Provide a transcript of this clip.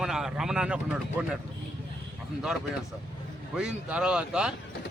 రమణ అని ఒకన్నాడు కోఆర్డినేటర్, అతని ద్వారా పోయాను సార్. పోయిన తర్వాత.